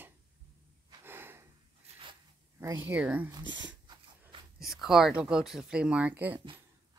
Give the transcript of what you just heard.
Right here. This card will go to the flea market.